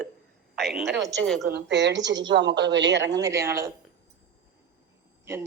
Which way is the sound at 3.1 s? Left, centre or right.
Centre.